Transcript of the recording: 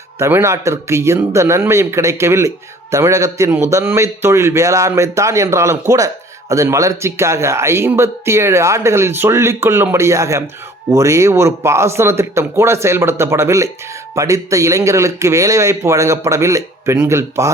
தமிழ்நாட்டிற்கு எந்த நன்மையும் கிடைக்கவில்லை. தமிழகத்தின் முதன்மை தொழில் வேளாண்மை தான் என்றாலும் கூட அதன் வளர்ச்சிக்காக 57 ஆண்டுகளில் சொல்லிக் கொள்ளும்படியாக ஒரே ஒரு பாசன திட்டம் கூட செயல்படுத்தப்படவில்லை. படித்த இளைஞர்களுக்கு வேலைவாய்ப்பு வழங்கப்படவில்லை. பெண்கள்.